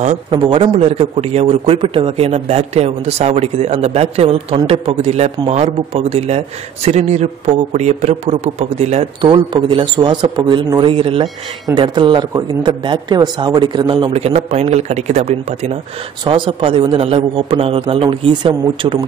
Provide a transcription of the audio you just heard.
நம்ம உடம்புல இருக்கக்கூடிய ஒரு குறிப்பிட்ட வகையான பாக்டீரியாவை வந்து சாவடிக்குது. அந்த பாக்டீரியா வந்து தொண்டை பகுதியில், மார்பு பகுதியில், சிறுநீர் போகக்கூடிய பிறப்புறுப்பு பகுதியில், தோல் பகுதியில், சுவாச பகுதியில், நுரையீரலில் இந்த இடத்துலலாம் இருக்கும். இந்த பாக்டீரியாவை சாவடிக்கிறதுனால நம்மளுக்கு என்ன பயன்கள் கிடைக்குது அப்படின்னு பார்த்தீங்கன்னா, சுவாச பாதை வந்து நல்லா ஓப்பன் ஆகிறதுனால நம்மளுக்கு ஈஸியாக மூச்சு விட